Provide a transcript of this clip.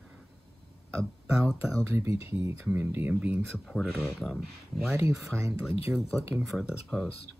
About the LGBT community and being supportive of them. Why do you find, like, you're looking for this post?